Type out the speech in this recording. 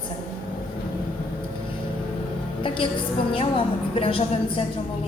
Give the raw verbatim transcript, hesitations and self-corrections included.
Tak jak wspomniałam, w Branżowym Centrum.